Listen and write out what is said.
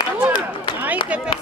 Ay, qué.